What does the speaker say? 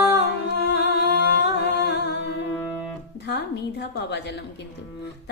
ধা নি ধা পা বাজালাম কিন্তু।